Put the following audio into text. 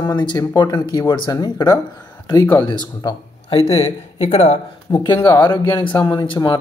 సంబంధించి important keywords అన్ని ఇక్కడ రీకాల్ చేసుకుంటాం. అయితే ఇక్కడ ముఖ్యంగా ఆరోగ్యానికి సంబంధించి.